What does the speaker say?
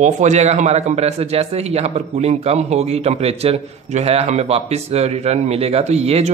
Of हो जाएगा हमारा कंप्रेसर। जैसे ही यहाँ पर कूलिंग कम होगी, टेम्परेचर जो है हमें वापस रिटर्न मिलेगा, तो ये जो